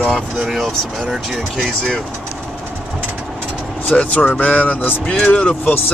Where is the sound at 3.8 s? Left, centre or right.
Left.